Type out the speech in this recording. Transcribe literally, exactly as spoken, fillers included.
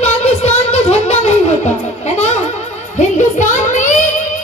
पाकिस्तान का झंडा नहीं होता है ना। हिंदुस्तान में।